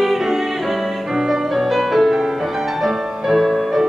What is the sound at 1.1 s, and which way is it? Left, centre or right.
Music, centre.